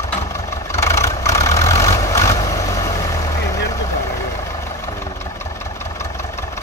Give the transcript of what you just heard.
Engine को।